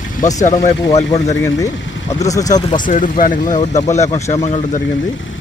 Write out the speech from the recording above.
Bus ఎడమవైపు వాలిపోవడం జరిగింది. అదృష్టవశాత్తు బస్సు ఏడుగురు ప్రయాణికులు ఎవరు దెబ్బలు లేకుండా క్షేమంగా వెళ్ళడం జరిగింది.